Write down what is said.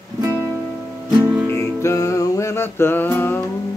Então é Natal.